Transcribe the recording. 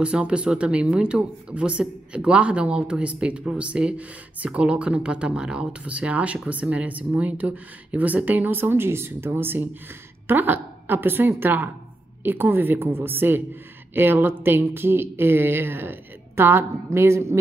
Você é uma pessoa também muito... Você guarda um autorrespeito por você, se coloca num patamar alto, você acha que você merece muito e você tem noção disso. Então, assim, pra a pessoa entrar e conviver com você, ela tem que tá